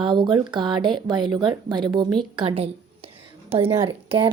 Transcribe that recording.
കാവുകൾ, കാട്, വയലുകൾ, മരുഭൂമി, കടൽ. 16.